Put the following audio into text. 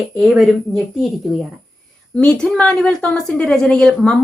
ഏവരും ഞെട്ടിയിരിക്കുകയാണ്. മിഥുൻ മാനുവൽ തോമസിന്റെ രചനയിൽ.